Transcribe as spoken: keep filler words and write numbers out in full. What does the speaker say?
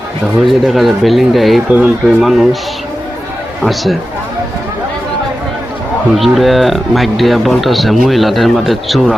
হয়েছে দেখা যায় বিল্ডিংটা এই পর্যন্ত মানুষ আছে। হুজুরে মাইক দিয়া বলতেছে, মহিলাদের মধ্যে চোর।